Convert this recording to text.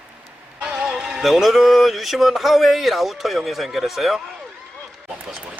네, 오늘은 유심은 화웨이 라우터 이용해서 연결했어요. 1 plus 1.